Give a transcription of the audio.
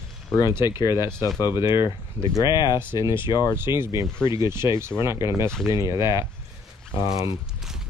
We're going to take care of that stuff over there. The grass in this yard seems to be in pretty good shape, so we're not going to mess with any of that.